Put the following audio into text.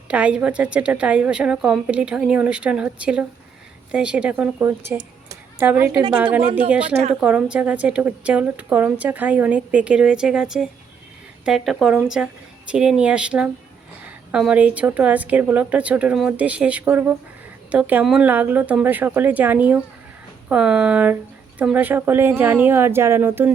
Tiles বসাচ্ছে, tiles বসানো complete হয়নি, অনুষ্ঠান হচ্ছিল, তাই সেটা এখন করছে। তারপরে একটু বাগানের দিকে আসলাম, একটু করমচা গাছে একটু ইচ্ছা হলো একটু করমচা খাই, অনেক পেকে রয়েছে গাছে, তাই একটা করমচা ছিঁড়ে নিয়ে আসলাম। আমার এই ছোটো আজকের ব্লগটা ছোটোর মধ্যে শেষ করব। তো কেমন লাগলো তোমরা সকলে জানিও, আর তোমরা সকলে জানিও। আর যারা নতুন।